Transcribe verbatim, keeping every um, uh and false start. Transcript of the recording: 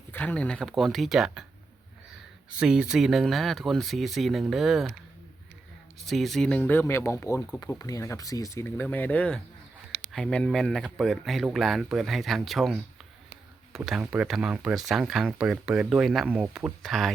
อีกครั้งหนึ่งนะครับ ก่อนที่จะ สี่สี่หนึ่งนะทุกคนสี่สี่หนึ่งเด้อ สี่สี่หนึ่งเด้อแม่บองโอนกรุบกรุบเนี่ยนะครับสี่สี่หนึ่งเด้อแม่เด้อ ให้แม่นๆนะครับ เปิดให้ลูกหลานเปิดให้ทางช่อง พุทธังเปิดธรรมังเปิดสังฆังเปิดเปิดด้วยนะโมพุทธาย